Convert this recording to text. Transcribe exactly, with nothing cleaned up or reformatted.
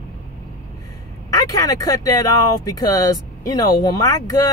I kinda cut that off because, you know, when my gut